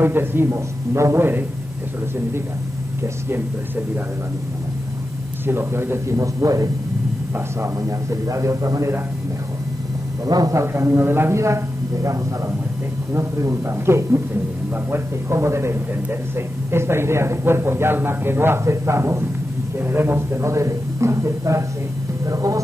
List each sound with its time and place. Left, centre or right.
0.0 s speech: right
5.5 s a man's voice: right
10.2 s a man's voice: right
10.6 s a man's voice: right